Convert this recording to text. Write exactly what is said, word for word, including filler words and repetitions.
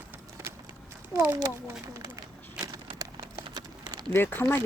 우와, 우와, 우와, 우와. 왜 가만히.